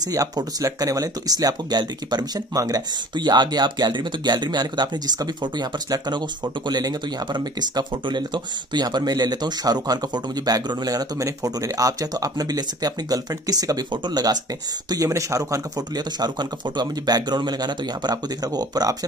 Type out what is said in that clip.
से ही आप photo select करने वाले हैं, तो इसलिए आपको गैलरी की परमिशन मांग रहा है। तो ये आ गया आप गैलरी में। तो गैलरी में आने के बाद आपने जिसका भी फोटो यहाँ पर सेलेक्ट करना होगा उस फोटो को ले लेंगे। तो यहाँ पर मैं किसका फोटो ले लेता हूँ, तो यहाँ पर मैं ले लेता हूँ शाहरुख खान का फोटो, मुझे बैकग्राउंड में लगाना, तो मैंने फोटो ले लिया। आप चाहे तो अपना भी ले सकते हैं, अपनी गर्लफ्रेंड किसी का भी फोटो लगा सकते हैं। तो ये मैंने शाहरुख खान का फोटो लिया, तो शाहरुख खान का फोटो आप मुझे बैकग्राउंड में लगाना, तो यहाँ पर आपको दिख रहा होगा ऊपर ऑप्शन।